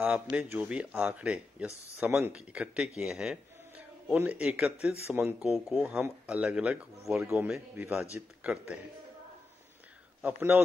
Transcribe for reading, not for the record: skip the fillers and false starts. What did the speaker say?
आपने जो भी आंकड़े या समंक इकट्ठे किए हैं उन एकत्रित समंकों को हम अलग अलग वर्गों में विभाजित करते हैं। अपना।